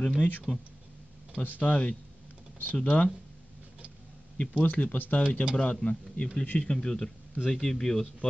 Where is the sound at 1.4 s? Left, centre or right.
Left.